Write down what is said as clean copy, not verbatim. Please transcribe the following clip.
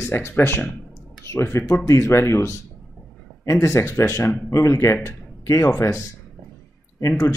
Expression. So if we put these values in this expression, we will get K of S into